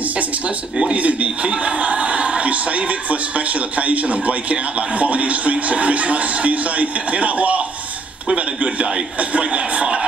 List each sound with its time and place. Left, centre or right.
0.9 s a man's voice: right
9.2 s speech: right
9.5 s a man's voice: right